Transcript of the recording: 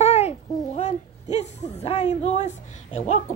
Hi everyone, this is Zion Lewis, and welcome.